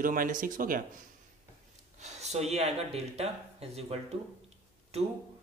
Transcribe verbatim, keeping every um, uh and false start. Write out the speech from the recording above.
Minus six हो गया। सो, ये आएगा delta is equal to two।